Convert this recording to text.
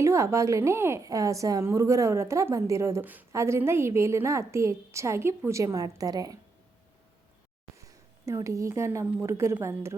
ಆವಾಗಲೇ ಮುರುಗರವ್ರ ಹತ್ರ ಬಂದಿರೋದು. ಆದ್ದರಿಂದ ಈ ವೇಲನ್ನ ಅತಿ ಹೆಚ್ಚಾಗಿ ಪೂಜೆ ಮಾಡ್ತಾರೆ. ನೋಡಿ, ಈಗ ನಮ್ಮ ಮುರುಗರು ಬಂದರು.